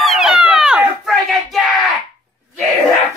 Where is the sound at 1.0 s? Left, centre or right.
Centre.